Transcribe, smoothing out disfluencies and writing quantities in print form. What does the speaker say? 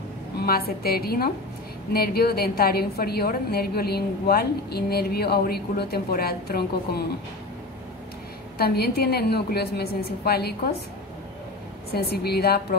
Maseterino, nervio dentario inferior, nervio lingual y nervio auriculotemporal tronco común. También tiene núcleos mesencefálicos, sensibilidad.